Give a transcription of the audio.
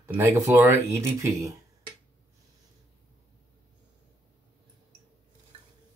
The Megaflora EDP.